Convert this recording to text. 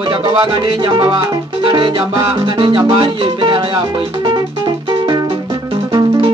Gocha koba ng'a nenyama yembe nero yamoita.